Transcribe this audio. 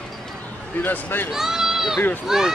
He just made it. If he was 4.